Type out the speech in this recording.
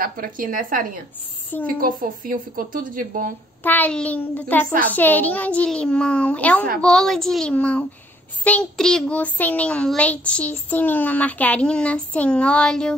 Tá por aqui, né, Sarinha? Sim. Ficou fofinho, ficou tudo de bom. Tá lindo, tá com cheirinho de limão. É um bolo de limão. Sem trigo, sem nenhum leite, sem nenhuma margarina, sem óleo.